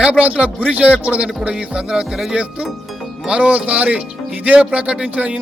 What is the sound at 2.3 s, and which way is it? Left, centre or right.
Speech, right.